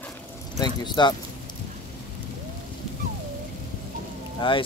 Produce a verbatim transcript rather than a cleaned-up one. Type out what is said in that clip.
Thank you. Stop. Nice.